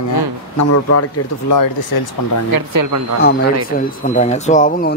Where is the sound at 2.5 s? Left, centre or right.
Right.